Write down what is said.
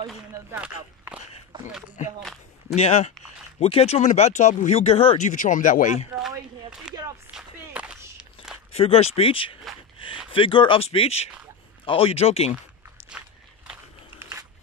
Him in the bathtub. Get home. Yeah. We can't throw him in the bathtub. He'll get hurt if you throw him that way. Throwing him. Figure of speech. Figure of speech? Figure of speech? Yeah. Oh, you're joking.